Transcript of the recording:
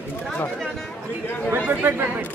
Wait, wait, wait, wait, wait.